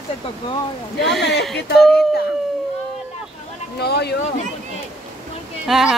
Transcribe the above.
Te tocó. Yo me desquito ahorita. No, yo. Ajá.